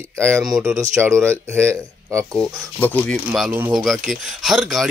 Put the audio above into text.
Ayaan Motors Chadoora है, आपको बखूबी मालूम होगा कि हर गाड़ी।